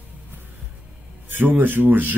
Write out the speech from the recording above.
Все началось с